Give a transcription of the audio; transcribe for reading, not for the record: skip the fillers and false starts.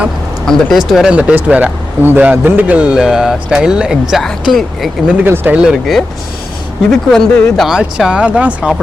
அந்த டேஸ்ட் வேறு, இந்த டேஸ்ட் வேறு. இந்த திண்டுக்கல் ஸ்டைலில் எக்ஸாக்ட்லி திண்டுக்கல் ஸ்டைலில் இருக்குது. இதுக்கு வந்து தால்ச்சா தான் சாப்பிட.